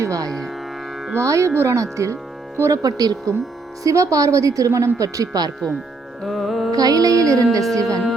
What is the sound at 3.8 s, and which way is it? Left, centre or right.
A woman's voice, right.